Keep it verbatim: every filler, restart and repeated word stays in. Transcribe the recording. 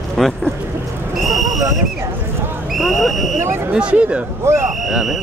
Ni shida. Yeah, man.